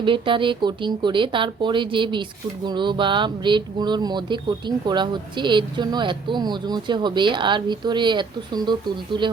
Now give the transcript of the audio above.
বেটারে coating করে তারপরে যে বিস্কুট গুঁড়ো বা ব্রেড গুঁড়োর মধ্যে কোটিং করা হচ্ছে, এর জন্য এত মুচমুচে হবে আর ভিতরে এত সুন্দর তুলতুলে।